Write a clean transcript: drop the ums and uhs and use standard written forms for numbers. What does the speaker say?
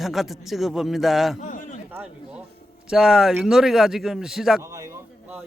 한 카트 찍어봅니다. 자, 윷놀이가 지금 시작.